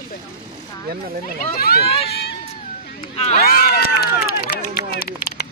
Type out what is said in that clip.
ಎನ್ನಲ್ಲ.